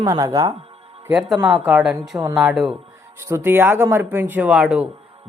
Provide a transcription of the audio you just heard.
అనగా కీర్తనాకారుడు అంచు ఉన్నాడు, స్తుతియాగమర్పించేవాడు.